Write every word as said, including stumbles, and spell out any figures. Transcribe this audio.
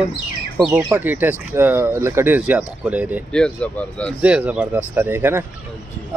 په بوفه کې ټیسټ لکه ډېر زیات ښکلی دی، ډېر زبردست، ډېر زبردست دی که نه.